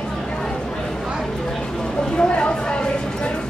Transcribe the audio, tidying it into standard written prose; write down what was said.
You know what else?